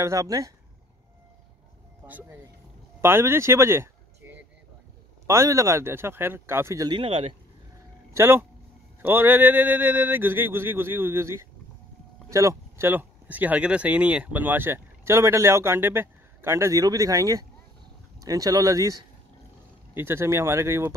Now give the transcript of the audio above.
था आपने 5 बजे, 6 बजे, 5 बजे लगा रहे थे। अच्छा खैर काफ़ी जल्दी लगा रहे। चलो और रे रे रे रे रे रे घुस गई घुस गई घुस गई घुस गई। चलो चलो, इसकी हरकतें सही नहीं है, बदमाश है। चलो बेटा ले आओ कांटे पे, कांटा ज़ीरो भी दिखाएंगे इंशाअल्लाह अजीज़। ये चाचा मियाँ हमारे कहीं वो।